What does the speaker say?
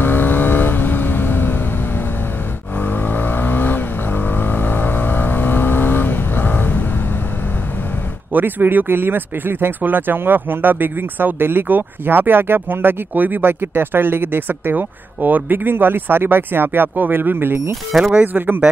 और इस वीडियो के लिए मैं स्पेशली thanks बोलना चाहूँगा Honda big wing south Delhi को। यहाँ पे आके आप होंडा की कोई भी बाइक की टेस्ट राइड लेके देख सकते हो और बिग विंग वाली सारी बाइक्स यहाँ पे आपको अवेलेबल मिलेंगी। Hello guys, welcome back.